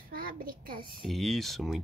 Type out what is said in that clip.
Fábricas. Isso, muito.